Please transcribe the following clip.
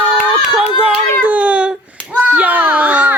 Kazandı. Ya.